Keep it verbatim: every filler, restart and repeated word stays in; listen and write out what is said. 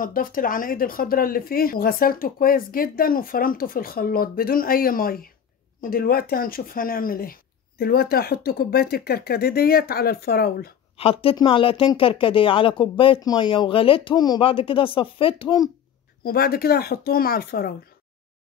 نضفت العناقيد الخضراء اللي فيه وغسلته كويس جدا وفرمته في الخلاط بدون اي مية. ودلوقتي هنشوف هنعمل إيه. دلوقتي هحط كوباية الكركديه ديت على الفراوله. حطيت معلقتين كركديه على كوباية مية وغليتهم، وبعد كده صفيتهم، وبعد كده هحطهم على الفراوله.